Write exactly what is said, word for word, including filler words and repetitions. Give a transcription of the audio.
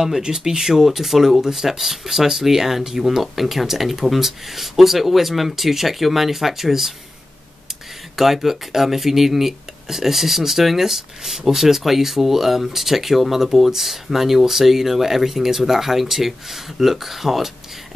Um, just be sure to follow all the steps precisely and you will not encounter any problems. Also, always remember to check your manufacturer's guidebook um, if you need any assistance doing this. Also, it's quite useful um, to check your motherboard's manual so you know where everything is without having to look hard.